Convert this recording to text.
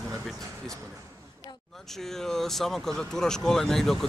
Biti ispunjena. Znači, sama kvadratura škole je negdje oko